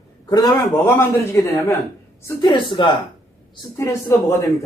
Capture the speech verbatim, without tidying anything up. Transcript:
그러다 보면 뭐가 만들어지게 되냐면 스트레스가 스트레스가 뭐가 됩니까?